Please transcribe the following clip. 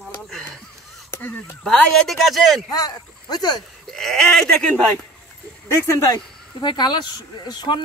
ভাই এদিকে আসেন। হ্যাঁ হয়েছে। এই দেখেন ভাই, দেখছেন ভাই? ভাই কালার স্বর্ণ।